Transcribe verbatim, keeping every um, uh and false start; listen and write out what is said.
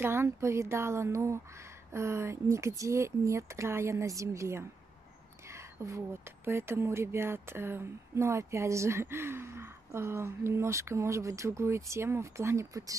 Стран повидала, но э, нигде нет рая на земле. Вот, поэтому, ребят, э, ну опять же, э, немножко, может быть, другую тему в плане путешествий.